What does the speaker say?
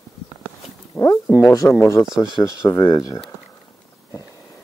No, może coś jeszcze wyjedzie.